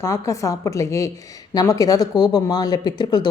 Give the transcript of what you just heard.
காக்கா சாப்பிடலையே, நமக்கு ஏதாவது கோபமா இல்லை பித்ருக்கள்.